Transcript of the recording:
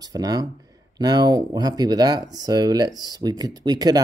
For now. Now we're happy with that, so we could